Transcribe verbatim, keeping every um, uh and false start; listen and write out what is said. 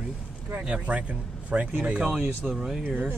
Gregory. Yeah, Frank and Frank and Leo. Peter Cullen used to live right here.